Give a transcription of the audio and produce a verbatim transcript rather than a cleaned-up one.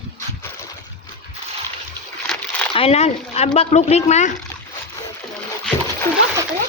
ไอ้นั่นไอ้บักลุกลิกมา